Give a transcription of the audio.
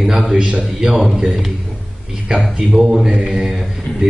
Rinaldo di Chatillon, che è il cattivone dei